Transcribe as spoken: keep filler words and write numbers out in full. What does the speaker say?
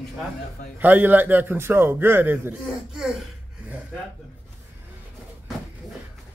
How you like that control? Good, isn't it? Yeah, good. Yeah.